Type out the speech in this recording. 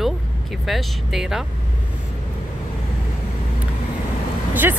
كيفاش دايرة. جات.